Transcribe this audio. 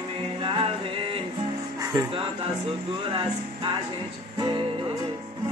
Primeira vez, por tantas loucuras a gente fez.